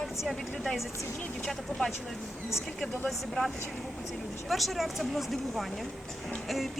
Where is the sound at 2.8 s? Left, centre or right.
Centre.